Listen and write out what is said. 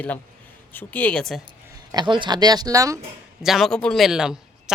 দিলাম, শুকিয়ে গেছে। এখন ছাদে আসলাম, জামা কাপড় মেললাম।